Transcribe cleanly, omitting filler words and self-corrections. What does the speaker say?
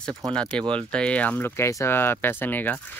से फ़ोन आते हैं, बोलता है हम लोग कैसा पैसा लेगा।